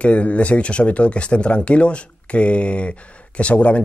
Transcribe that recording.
Les he dicho sobre todo que estén tranquilos, que seguramente.